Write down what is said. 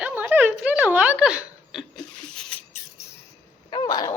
મારા વિપરેલો વાઘ, મારા.